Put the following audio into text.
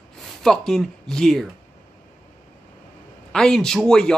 fucking year. I enjoy y'all.